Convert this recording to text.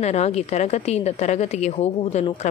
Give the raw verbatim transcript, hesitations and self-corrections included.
ತರಗತಿಯಿಂದ ತರಗತಿಗೆ ಹೋಗುವುದನ್ನು.